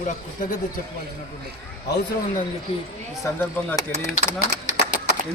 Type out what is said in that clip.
కూడా కృతజ్ఞత చెప్పవలసినటువంటి అవసరం ఉందని చెప్పి ఈ సందర్భంగా తెలియజేస్తున్నాను.